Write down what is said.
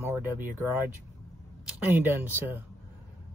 RW Garage. And he done so.